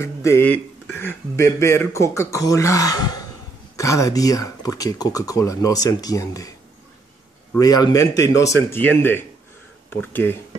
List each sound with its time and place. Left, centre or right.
0.0 s speech: centre
7.5 s speech: centre